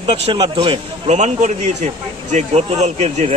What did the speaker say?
বাক্সের মাধ্যমে প্রমাণ করে দিয়েছে যে গতকালকের যে।